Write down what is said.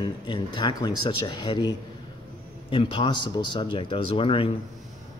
In tackling such a heady, impossible subject, I was wondering